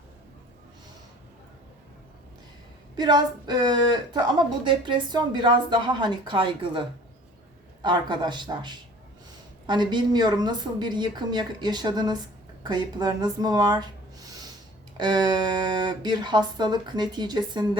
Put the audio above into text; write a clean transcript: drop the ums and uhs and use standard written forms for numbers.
Biraz ama bu depresyon biraz daha hani kaygılı arkadaşlar. Hani bilmiyorum nasıl bir yıkım yaşadınız, kayıplarınız mı var? Bir hastalık neticesinde.